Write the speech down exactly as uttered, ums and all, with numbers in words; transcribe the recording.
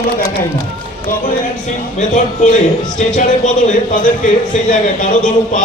আমরা দেখাই না। তখন মেথড করে স্ট্রেচারের বদলে তাদেরকে সেই জায়গায় কারো ধরুন।